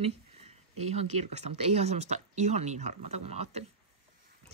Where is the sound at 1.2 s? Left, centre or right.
Centre.